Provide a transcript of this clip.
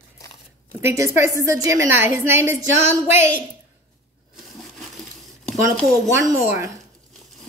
I think this person's a Gemini. His name is John Wade. Gonna pull one more.